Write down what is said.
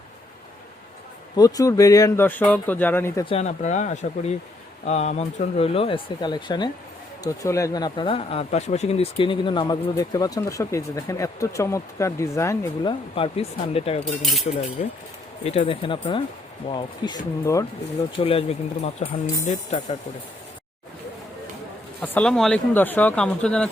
প্রচুর ভেরিয়েন্ট দর্শক। তো যারা নিতে চান আপনারা, আশা করি আমন্ত্রণ রইল এসকে কালেকশানে, তো চলে আসবেন আপনারা। আর পাশাপাশি কিন্তু স্ক্রিনে কিন্তু নাম্বারগুলো দেখতে পাচ্ছেন দর্শক। এই যে দেখেন এত চমৎকার ডিজাইন, এগুলো পার পিস 100 টাকা করে কিন্তু চলে আসবে। এটা দেখেন আপনারা, ওয়াও কি সুন্দর, এগুলো চলে আসবে কিন্তু মাত্র 100 টাকা করে। আসসালামু আলাইকুম দর্শক, আমন্ত্রণ জানাচ্ছি।